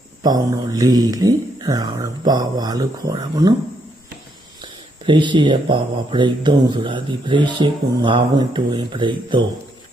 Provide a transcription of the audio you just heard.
ပေါင်းတော့၄လေအဲ့ဒါတော့ပါဝါလို့ခေါ်တာပေါ့နော်။ brake 8ရဲ့ပါဝါ brake 3ဆိုတာဒီ brake 8ကို5ပွင့်တိုးရင် brake 3။